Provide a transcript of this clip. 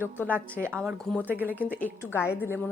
বিরক্ত লাগছে, আবার ঘুমোতে গেলে কিন্তু একটু গায়ে দিলে মনে